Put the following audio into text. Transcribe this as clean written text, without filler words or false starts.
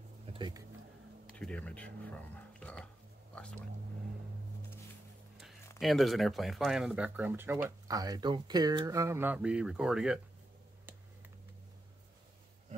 I take 2 damage from the last one. And there's an airplane flying in the background, but you know what? I don't care. I'm not re-recording it.